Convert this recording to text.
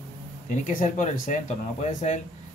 Tiene que ser por el centro, no puede ser.